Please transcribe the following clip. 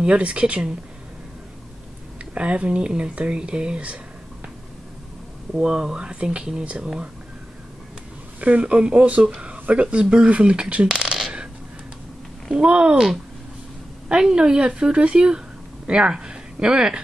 Yoda's kitchen. I haven't eaten in 30 days. Whoa, I think he needs it more. And also, I got this burger from the kitchen. Whoa! I didn't know you had food with you. Yeah, give me it.